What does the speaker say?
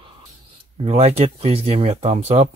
If you like it, please give me a thumbs up.